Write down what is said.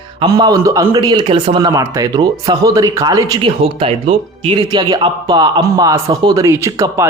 ಅಮ್ಮ ಒಂದು ಅಂಗಡಿಯಲ್ಲಿ ಕೆಲಸವನ್ನ ಮಾಡ್ತಾ ಇದ್ರು, ಸಹೋದರಿ ಕಾಲೇಜಿಗೆ ಹೋಗ್ತಾ ಇದ್ಲು. ಈ ರೀತಿಯಾಗಿ ಅಪ್ಪ, ಅಮ್ಮ, ಸಹೋದರಿ, ಚಿಕ್ಕಪ್ಪ.